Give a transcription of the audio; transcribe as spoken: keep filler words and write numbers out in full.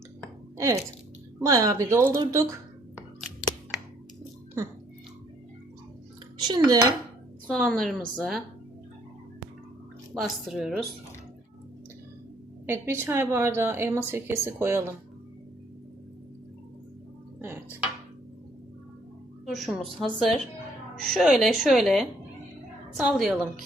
Evet, bayağı bir doldurduk. Şimdi soğanlarımızı bastırıyoruz. Evet, bir çay bardağı elma sirkesi koyalım. Evet. Turşumuz hazır. Şöyle şöyle sallayalım.